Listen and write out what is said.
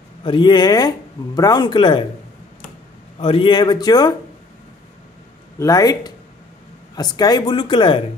और ये है ब्राउन कलर, और ये है बच्चों light sky blue colour.